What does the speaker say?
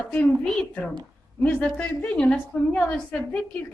Тим вітром ми за той день у нас помінялося декілька.